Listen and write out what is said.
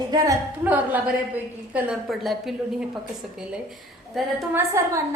घरात फ्लोअरला बऱ्यापैकी कलर पडलाय. पिल्लूनी हे कसं केलंय. तर तुम्हा सर्वांना.